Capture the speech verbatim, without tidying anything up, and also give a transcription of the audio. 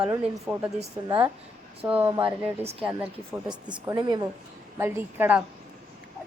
నేను ఫోటో తీస్తున్నా. సో మా రిలేటివ్స్కి అందరికీ ఫొటోస్ తీసుకొని మేము మళ్ళీ ఇక్కడ.